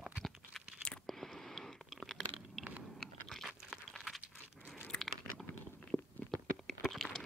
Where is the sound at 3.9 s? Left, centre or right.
Centre.